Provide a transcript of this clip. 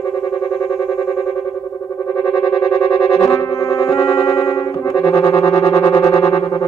(no speech)